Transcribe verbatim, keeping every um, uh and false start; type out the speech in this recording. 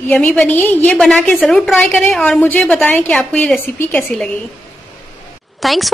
Yummy बनी है। ये बना के ज़रूर ट्राई करें और मुझे बताएं कि आपको ये रेसिपी कैसी लगी। Thanks.